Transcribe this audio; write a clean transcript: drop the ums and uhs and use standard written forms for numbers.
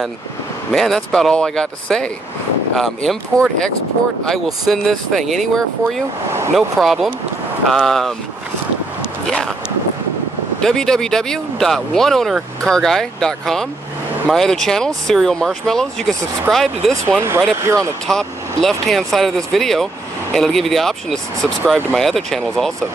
And man, that's about all I got to say. Import, export, I will send this thing anywhere for you. No problem. Yeah. www.oneownercarguy.com. My other channel, Cereal Marshmallows. You can subscribe to this one right up here on the top left-hand side of this video, and it'll give you the option to subscribe to my other channels also.